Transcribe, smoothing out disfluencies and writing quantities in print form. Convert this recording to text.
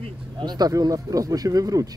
Ustawią na wprost, bo się wywróci.